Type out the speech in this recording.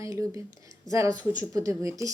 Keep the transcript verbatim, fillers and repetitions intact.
Мої любі. Зараз хочу подивитись.